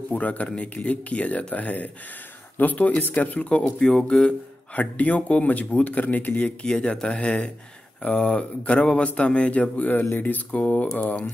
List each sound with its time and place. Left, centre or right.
0.1 s speech: left
3.6 s speech: centre
4.1 s speech: centre
4.7 s speech: left
6.6 s speech: centre; by 10.6 s left
10.6 s speech: left